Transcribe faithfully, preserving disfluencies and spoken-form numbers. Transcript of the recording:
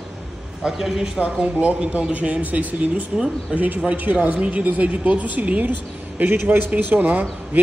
Aqui a gente está com o bloco então do G M seis cilindros turbo. A gente vai tirar as medidas aí de todos os cilindros e a gente vai inspecionar, ver.